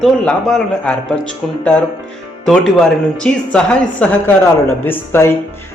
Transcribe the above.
లాభాలను ఏర్పరచుకుంటారు. తోటి వారి నుంచి సహాయ సహకారాలు లభిస్తాయి.